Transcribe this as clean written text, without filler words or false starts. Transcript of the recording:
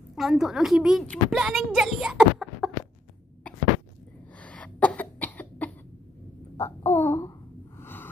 हम दोनों के बीच प्लानिंग चली है।